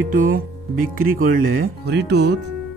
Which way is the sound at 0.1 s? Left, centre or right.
Right.